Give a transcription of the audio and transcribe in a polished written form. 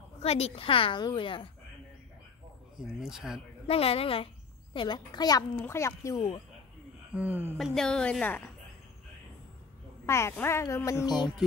กระดิกหางอยู่นะ เห็นไม่ชัด นั่นไงนั่นไงเห็นไหมขยับขยับอยู่ มันเดินอ่ะ แปลกมากเลยมันมี ของจริง